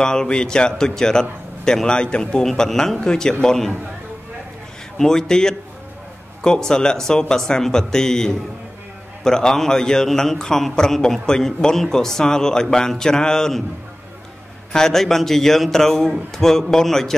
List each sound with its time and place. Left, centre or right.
0.0 s a man's voice: centre
4.9 s a man's voice: centre
14.7 s a man's voice: centre